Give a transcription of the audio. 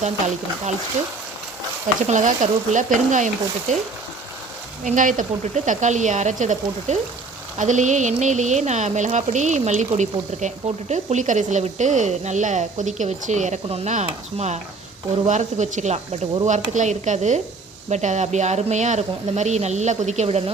தான் தாளிக்கணும். தாளிச்சிட்டு பச்சை மிளகா, கருவேப்பிலை, பெருங்காயம் போட்டுட்டு வெங்காயத்தை போட்டுட்டு தக்காளியை அரைச்சதை போட்டுட்டு அதுலேயே எண்ணெயிலேயே நான் மிளகாப்பொடி, மல்லிப்பொடி போட்டிருக்கேன். போட்டுட்டு புளிக்கரைசலை விட்டு நல்லா கொதிக்க வச்சு இறக்கணுன்னா சும்மா ஒரு வாரத்துக்கு வச்சுக்கலாம். பட் ஒரு வாரத்துக்குலாம் இருக்காது. பட் அது அப்படி அருமையாக இருக்கும். இந்த மாதிரி நல்லா கொதிக்க விடணும்.